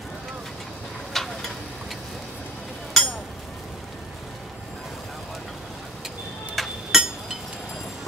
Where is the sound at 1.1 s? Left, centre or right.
Centre.